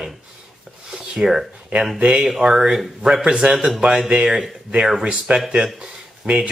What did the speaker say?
Here, and they are represented by their respected major.